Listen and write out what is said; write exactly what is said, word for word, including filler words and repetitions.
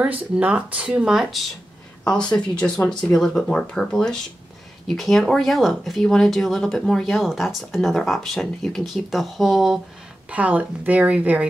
Not too much. Also, if you just want it to be a little bit more purplish, you can, or yellow. If you want to do a little bit more yellow, that's another option. You can keep the whole palette very, very